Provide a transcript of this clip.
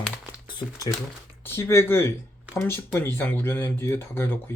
숙재료. 티백을 30분 이상 우려낸 뒤에 닭을 넣고.